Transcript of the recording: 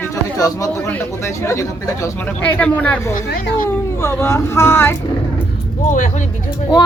চশমার দোকানটা কোথায় ছিল, যেখান থেকে চশমাটা? এটা মোনার বউ। বাবা, হাই। ও এখন ও।